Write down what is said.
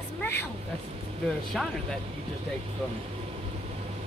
His mouth. That's the shiner that you just ate from.